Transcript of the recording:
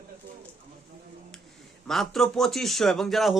মাত্র 2500। এবং যারা